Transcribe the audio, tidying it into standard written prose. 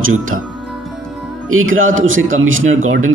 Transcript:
मौजूद था। एक रात उसे कमिश्नर गॉर्डन।